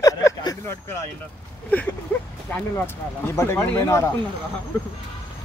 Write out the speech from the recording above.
Candle పట్టుకురా. Candle పట్టుకోవాలా? నీ బర్త్డేకి నువ్వేనారా?